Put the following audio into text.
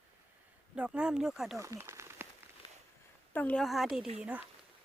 ดอกงามอยู่ค่ะดอกนี่ ต้องเลี้ยวหาดีๆเนาะ